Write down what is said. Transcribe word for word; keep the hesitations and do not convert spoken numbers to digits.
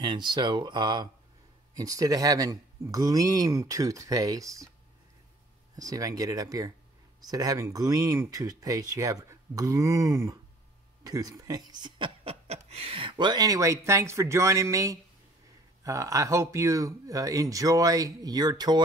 And so uh, instead of having Gleem toothpaste, let's see if I can get it up here. Instead of having Gleem toothpaste, you have Gloom toothpaste. Well, anyway, thanks for joining me. Uh, I hope you uh, enjoy your toy.